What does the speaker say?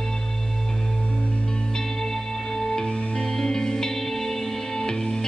(no speech)